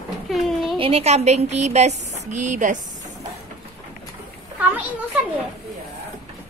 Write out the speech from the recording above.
Ini kambing kibas gibas. Kamu ingusan ya?